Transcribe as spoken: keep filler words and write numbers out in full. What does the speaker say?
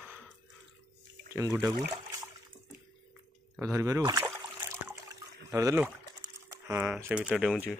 ଚିଙ୍ଗୁଡ଼ିଟାକୁ ଆଉ ଧରିପାରିବୁ? ଧରିଦେଲୁ? ହଁ, ସେ ଭିତରେ ଡେଉଁଛି।